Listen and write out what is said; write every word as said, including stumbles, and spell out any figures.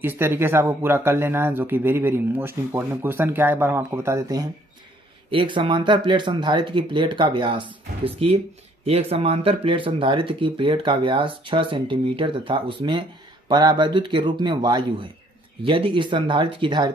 इस तरीके से आपको पूरा कर लेना है, जो कि very very most important question क्या है, एक बार हम आपको बता देते हैं। एक समांतर प्लेट संधारित्र की प्लेट का व्यास, किसकी, एक समांतर प्लेट संधारित्र की प्लेट का व्यास छह सेंटीमीटर तथा उसमें परावैद्युत के रूप में वायु है। यदि इस संधारित्र की धारिता।